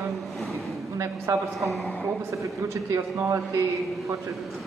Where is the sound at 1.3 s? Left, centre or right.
Right.